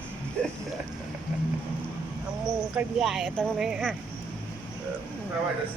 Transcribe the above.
Mông kơnh jai tăng nê a.